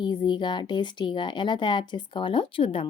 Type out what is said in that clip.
ఈజీగా, టేస్టీగా ఎలా తయారు చేసుకోవాలో చూద్దాం.